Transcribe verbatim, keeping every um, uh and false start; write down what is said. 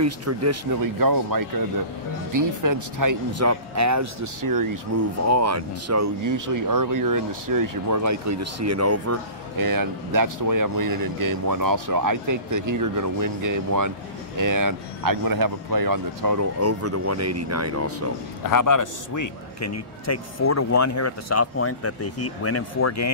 Traditionally go, Micah, the defense tightens up as the series move on. Mm-hmm. So usually earlier in the series, you're more likely to see an over, and that's the way I'm leaning in game one also. I think the Heat are gonna win game one, and I'm gonna have a play on the total over the one eighty-nine also. How about a sweep? Can you take four to one here at the South Point that the Heat win in four games?